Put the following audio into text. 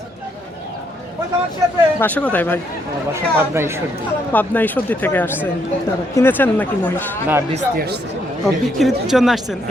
বাসা কোথায় ভাই? বাসা পাবনা ঈশ্বরদী। পাবনা ঈশ্বরদী থেকে আসছেন আপনারা। কিনেছেন নাকি মহিষ? না, বেচতে আসছে। ও, বিক্রির জন্য আসছেন।